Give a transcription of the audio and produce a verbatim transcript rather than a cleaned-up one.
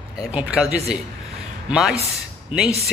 É complicado dizer. Mas nem